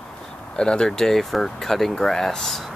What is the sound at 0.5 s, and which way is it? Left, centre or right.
Speech, centre.